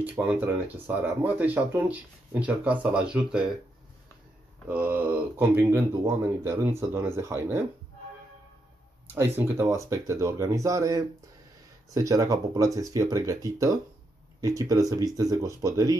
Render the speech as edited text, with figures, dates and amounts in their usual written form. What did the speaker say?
Echipamentele necesare armate și atunci încerca să-l ajute convingând oamenii de rând să doneze haine. Aici sunt câteva aspecte de organizare. Se cerea ca populația să fie pregătită, echipele să viziteze gospodării.